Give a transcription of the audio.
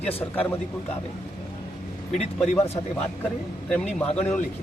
સરકારમાંથી કોઈક આવે, પીડિત પરિવાર સાથે વાત કરે, એમની માગણીઓ લેખિત.